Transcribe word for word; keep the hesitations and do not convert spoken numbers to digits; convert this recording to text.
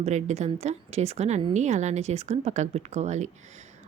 Bread ఇదంతా చేసుకొని అన్నీ అలానే చేసుకొని పక్కకు పెట్టుకోవాలి.